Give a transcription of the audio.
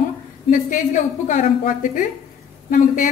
இந்த ஸ்டேஜில் உப்பு காரம் பார்த்துட்டு நமக்கு